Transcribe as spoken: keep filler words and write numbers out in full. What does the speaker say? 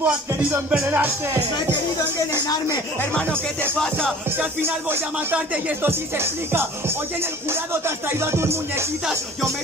Has querido envenenarte. No he querido envenenarme, hermano, ¿qué te pasa? Que al final voy a matarte y esto sí se explica. Hoy en el jurado te has traído a tus muñequitas. Yo me